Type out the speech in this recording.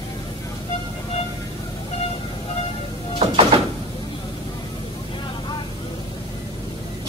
(no speech)